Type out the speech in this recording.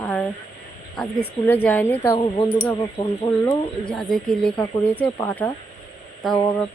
আর আজকে স্কুলে যায়নি, তা ওর বন্ধুকে আবার ফোন করলো যে আজকে কী লেখা করিয়েছে পাঠা, তাও আবার।